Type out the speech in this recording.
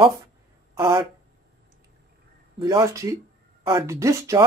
Or velocity or the discharge.